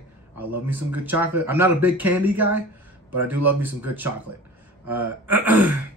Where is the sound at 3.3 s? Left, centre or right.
Right.